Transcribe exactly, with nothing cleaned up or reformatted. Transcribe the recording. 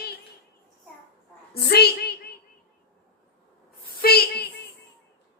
C, ഫി.